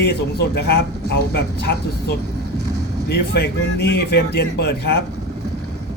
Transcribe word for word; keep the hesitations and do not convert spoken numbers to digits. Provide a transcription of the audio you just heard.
สูงสุดนะครับ เอาแบบชัดสุดๆ reflect นู่นนี่ frame gen เปิดครับ